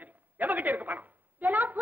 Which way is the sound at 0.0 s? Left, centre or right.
Right.